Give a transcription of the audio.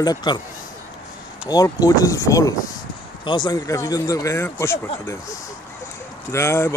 Decker, all coaches full. سادھ سنگت کیفے دے اندر گئے آ، کچھ کھڑے آ۔ جے۔